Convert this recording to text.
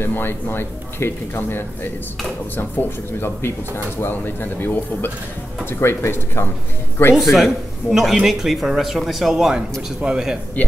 My kid can come here. It's obviously unfortunate because there's other people stand as well, and they tend to be awful, but it's a great place to come. Great Also, food. Not uniquely for a restaurant, they sell wine, which is why we're here. Yeah.